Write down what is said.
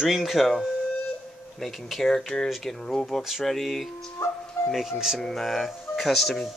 Dreamco, making characters, getting rule books ready, making some custom